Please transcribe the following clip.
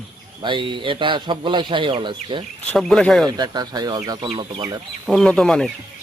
ভাই এটা সবগুলাই শাহিওয়াল আজকে। সবগুলো শাহিওয়াল। এটা একটা শাহিওয়াল জাত উন্নত মানের। উন্নত মানের।